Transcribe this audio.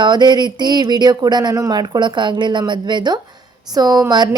ಯಾವುದೇ ರೀತಿ ವಿಡಿಯೋ ಕೂಡ ನಾನು ಮಾಡ್ಕೊಳ್ಳೋಕ್ಕಾಗಲಿಲ್ಲ ಮದುವೆದು. So morning.